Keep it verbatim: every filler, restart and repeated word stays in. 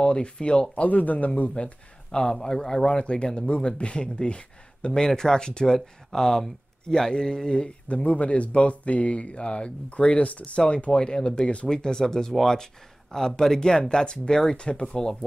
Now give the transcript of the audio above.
Quality feel other than the movement. Um, ironically, again, the movement being the, the main attraction to it. Um, yeah, it, it, the movement is both the uh, greatest selling point and the biggest weakness of this watch. Uh, but again, that's very typical of